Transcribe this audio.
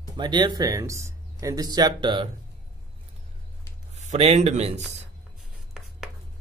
My dear friends, in this chapter, friend means.